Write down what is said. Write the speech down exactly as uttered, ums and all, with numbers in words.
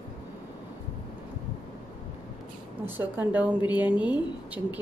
Masukkan daun biryani, cengkeh.